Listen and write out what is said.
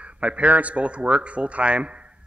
My parents both worked full-time.